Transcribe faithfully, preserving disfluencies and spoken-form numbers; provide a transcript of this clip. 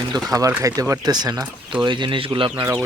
কিন্তু খাবার খাইতে পারতেছে না। তো এই জিনিসগুলো আপনারা।